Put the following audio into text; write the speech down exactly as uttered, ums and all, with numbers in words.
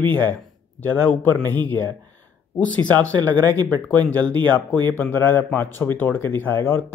भी है, ज़्यादा ऊपर नहीं गया है। उस हिसाब से लग रहा है कि बिटकॉइन जल्दी आपको ये पंद्रह हज़ार पाँच सौ भी तोड़ के दिखाएगा और।